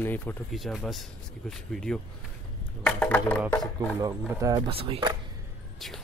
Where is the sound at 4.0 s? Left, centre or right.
Centre.